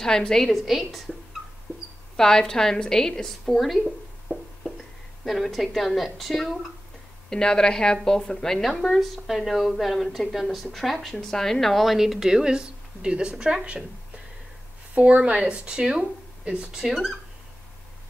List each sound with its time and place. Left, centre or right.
0.0 s a woman's voice: centre
0.6 s a woman's voice: centre
2.1 s a woman's voice: centre
3.5 s a woman's voice: centre
5.2 s a woman's voice: centre
15.0 s speech: right
16.9 s a woman's voice: centre